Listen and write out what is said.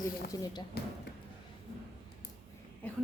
দিবেন চিনিটা। এখন।